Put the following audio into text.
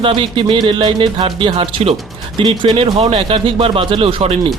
দাবি, একটি মেয়ে রেল লাইনের ধার দিয়ে হাঁটছিল। তিনি ট্রেনের হর্ন একাধিকবার বাজালেও সরেননি।